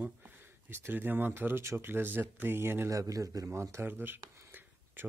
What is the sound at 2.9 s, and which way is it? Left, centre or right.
A man's voice, right.